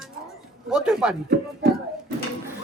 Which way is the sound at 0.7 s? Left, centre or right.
Centre.